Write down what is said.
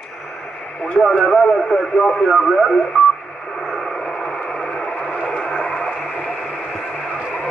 On est en avant de la station CRZ.